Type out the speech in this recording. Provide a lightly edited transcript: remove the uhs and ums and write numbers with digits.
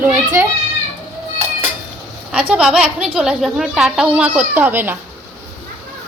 রয়েছে। আচ্ছা বাবা এখনই চলে আসবে, এখনো টাটা উমা করতে হবে না।